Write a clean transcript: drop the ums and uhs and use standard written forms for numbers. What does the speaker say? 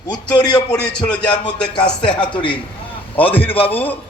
উত্তরীয় পড়িয়েছিল, যার মধ্যে কাস্তে হাতুড়ি। অধীর বাবু।